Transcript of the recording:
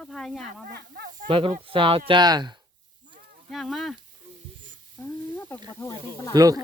พายย่างมาบ่ มากับลูกสาวจ้า ย่างมา อ้า ตกบ่โทษให้เป็นประหลาด ลูก